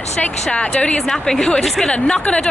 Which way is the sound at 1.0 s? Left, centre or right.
Centre.